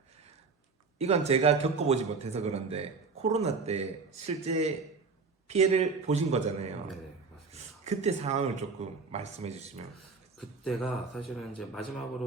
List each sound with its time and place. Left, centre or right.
0.9 s a man's voice: centre
10.3 s speech: centre